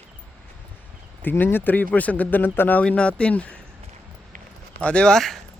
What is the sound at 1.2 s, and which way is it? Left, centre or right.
Speech, left.